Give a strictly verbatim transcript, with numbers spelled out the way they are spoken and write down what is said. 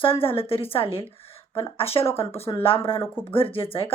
झालं तरी चालेल, पण अशा लोकांपासून लांब राहणं खूप गरजेचं आहे.